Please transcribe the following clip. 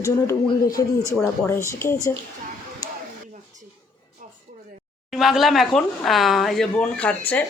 জন্য একটু মুড়ি রেখে দিয়েছি, ওরা পরে এসে খেয়েছে। মাখলাম এখন, এই যে বোন খাচ্ছে।